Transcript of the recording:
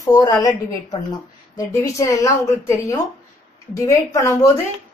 4ஆல divide பண்ணணும். இந்த division எல்லாம் உங்களுக்கு தெரியும். டிவைட் பண்ணும்போது.